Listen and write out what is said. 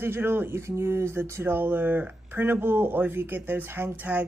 Digital, you can use the $2 printable, or if you get those hang tag.